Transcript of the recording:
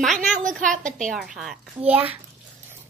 Might not look hot, but they are hot. Yeah.